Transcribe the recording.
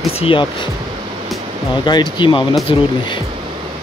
किसी आप गाइड की मुआवनत ज़रूर लें।